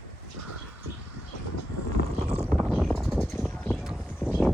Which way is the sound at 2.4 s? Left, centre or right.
Centre.